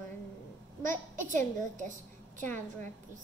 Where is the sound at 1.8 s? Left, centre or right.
Right.